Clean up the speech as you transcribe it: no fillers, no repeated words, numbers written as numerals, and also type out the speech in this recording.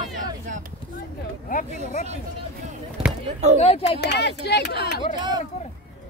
Rápido, rápido. Go, Jacob. Yes, Jacob. Corre, corre, corre.